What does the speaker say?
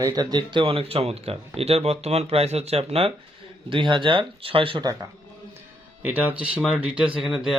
এটা দেখতেও অনেক চমৎকার। এটার বর্তমান প্রাইস হচ্ছে আপনার 2600 টাকা। এটা হচ্ছে শিমানো ডিটেলস এখানে দেওয়া।